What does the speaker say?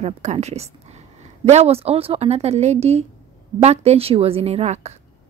Arab countries. There was also another lady, back then she was in Iraq.